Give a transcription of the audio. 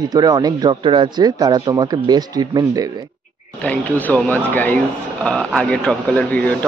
ভিতরে অনেক ডক্টর আছে, তারা তোমাকে বেস্ট ট্রিটমেন্ট দেবে। Thank you so much guys. আগে ট্রপিক্যালের ভিডিওটা।